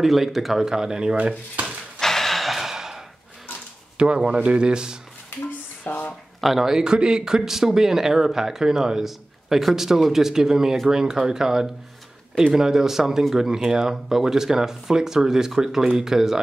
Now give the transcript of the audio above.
Leaked the code card anyway. Do I want to do this? You suck. I know, it could still be an error pack, who knows? They could still have just given me a green code card, even though there was something good in here, but we're just going to flick through this quickly because I